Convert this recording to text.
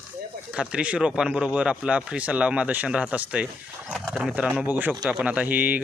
खात्रीशीर रोपांबरोबर आपला फ्री सल्ला मार्गदर्शन राहत असतंय. तर मित्रांनो, बघू शकतो आपण आता ही.